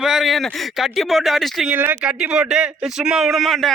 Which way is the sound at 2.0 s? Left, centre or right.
Right.